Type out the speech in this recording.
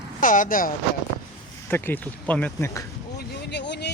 Да. Такий тут пам'ятник. У